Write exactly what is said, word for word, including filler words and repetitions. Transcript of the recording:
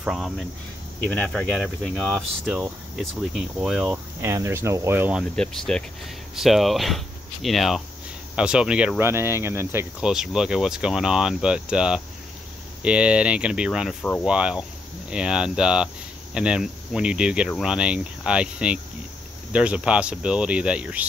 From, and even after I got everything off, still it's leaking oil, and there's no oil on the dipstick. So, you know, I was hoping to get it running and then take a closer look at what's going on, but uh, it ain't gonna be running for a while. And, uh, and then when you do get it running, I think there's a possibility that your